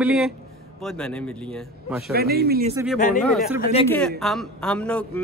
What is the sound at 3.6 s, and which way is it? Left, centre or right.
Speech, centre.